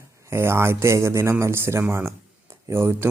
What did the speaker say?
ആദ്യത്തെ ഏകദിന മത്സരമാണ്. രോഹിത്തും.